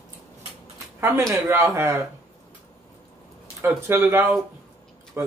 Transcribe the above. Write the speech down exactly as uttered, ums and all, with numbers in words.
How many of y'all had a chili dog?